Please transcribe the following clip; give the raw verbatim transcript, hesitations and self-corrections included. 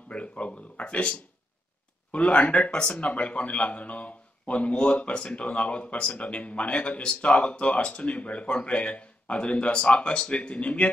ಬೆಳ್ಕೊಳ್ಬೋದು. At least full hundred percent ನಾವು ಬೆಳ್ಕೊಂಡಿಲ್ಲ ಅಂದ್ರೂ ಒಂದು ಮೂವತ್ತು ಪರ್ಸೆಂಟು ನಲ್ವತ್ತು ಪರ್ಸೆಂಟ್ ನಿಮ್ಮ ಮನೆಗೆ ಎಷ್ಟು ಆಗುತ್ತೋ ಅಷ್ಟು ನೀವು ಬೆಳ್ಕೊಂಡ್ರೆ ಅದರಿಂದ ಸಾಕಷ್ಟು ರೀತಿ ನಿಮಗೆ.